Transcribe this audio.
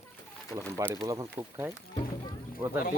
পোলাপান বাড়ি পোলাপান খুব খায়। ওরা।